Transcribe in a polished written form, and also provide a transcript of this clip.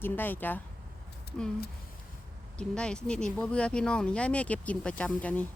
กินได้จ้ะ กินได้ชนิดนี้บ่เบื่อพี่น้องนี่ยายแม่เก็บกินประจำจ้ะนี่